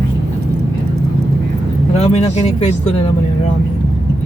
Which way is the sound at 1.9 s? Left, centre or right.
Left.